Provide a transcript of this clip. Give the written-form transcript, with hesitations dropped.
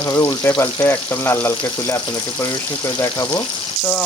এভাবে উল্টে পাল্টে একদম লাল লাল করে তুলে আপনাদেরকে পরিবেশন করে দেখাবো। তো।